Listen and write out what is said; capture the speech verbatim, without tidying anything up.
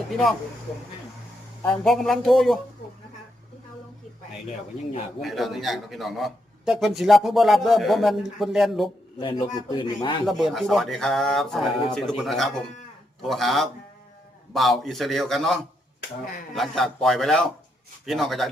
พี่น้องอ่าพอกำลังโทรอยู่ ให้แล้วก็ยังยากวง ให้เราทั้งอย่างเนาะพี่น้องเนาะ แต่เพิ่นสิรับเพิ่นบ่รับเด้อบ่แม่นเพิ่นแล่นหลบ แล่นลบลูกปืนอยู่มั้ง ระเบิดที่บ่ สวัสดีครับ สวัสดี FC ทุกคนนะครับผม โทรหาบ่าวอิสราเอลกันเนาะ หลังจากปล่อยไปแล้ว พี่น้องก็อยาก